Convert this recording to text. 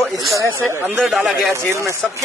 इस तरह से अंदर डाला गया जेल में सबके।